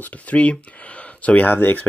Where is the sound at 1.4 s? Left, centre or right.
Left.